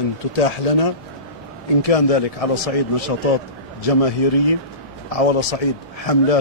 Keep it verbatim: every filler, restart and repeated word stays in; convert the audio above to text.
تتاح لنا، إن كان ذلك على صعيد نشاطات جماهيرية أو على صعيد حملات.